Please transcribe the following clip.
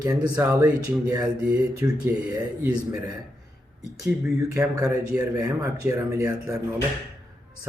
Kendi sağlığı için geldiği Türkiye'ye, İzmir'e iki büyük hem karaciğer ve hem akciğer ameliyatlarını olup.